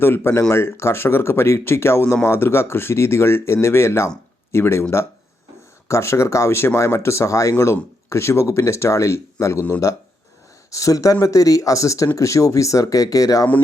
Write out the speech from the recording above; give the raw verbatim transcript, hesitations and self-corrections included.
ഉൽപ്പന്നങ്ങൾ, കർഷകർക്ക് പരീക്ഷിക്കാവുന്ന മാതൃകാ കൃഷിരീതികൾ എന്നിവയെല്ലാം ഇവിടെയുണ്ട്. കർഷകർക്ക് ആവശ്യമായ മറ്റു സഹായങ്ങളും കൃഷിവകുപ്പിന്റെ സ്റ്റാളിൽ നൽകുന്നുണ്ട്. സുൽത്താൻ ബത്തേരി അസിസ്റ്റന്റ് കൃഷി officer K K Ramunni.